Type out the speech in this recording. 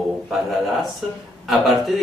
paradas, aparte de